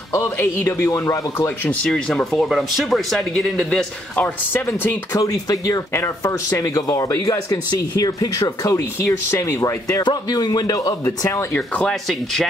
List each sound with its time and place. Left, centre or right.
0.4 s speech: left
1.7 s speech: centre
5.1 s speech: left
8.7 s speech: left
10.0 s speech: left
11.1 s speech: left
11.9 s speech: centre